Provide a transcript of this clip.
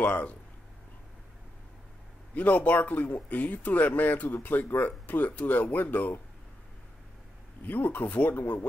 You know, Barkley, when you threw that man through the plate, through that window, you were cavorting with